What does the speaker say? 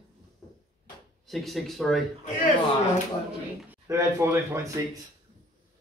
663. Yes! Who had 14.6?